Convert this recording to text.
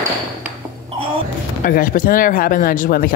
Alright guys, pretend that never happened and I just went the